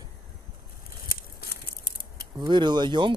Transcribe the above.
Вирила.